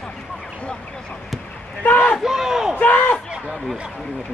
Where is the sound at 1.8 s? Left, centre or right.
Left.